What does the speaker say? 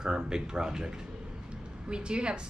Current big project? We do have